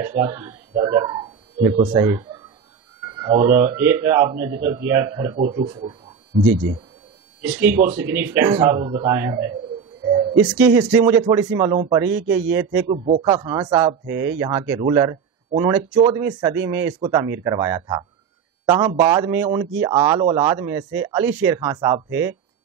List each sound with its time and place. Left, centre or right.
0.0 s speech: centre
7.4 s speech: centre
7.7 s speech: right
8.1 s speech: centre
10.4 s speech: centre